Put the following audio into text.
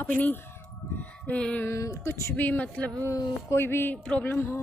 अपनी कुछ भी मतलब कोई भी प्रॉब्लम हो।